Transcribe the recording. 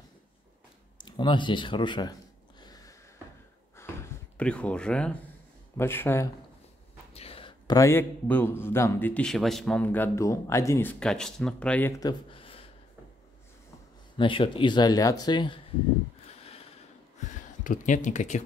У нас здесь хорошая прихожая, большая. Проект был сдан в 2008 году. Один из качественных проектов. Насчет изоляции. Тут нет никаких